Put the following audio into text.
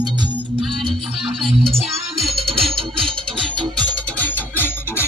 भारत का बच्चा।